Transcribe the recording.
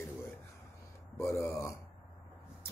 Anyway. But.